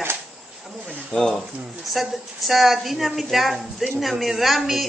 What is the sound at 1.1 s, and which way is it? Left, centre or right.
Speech, left.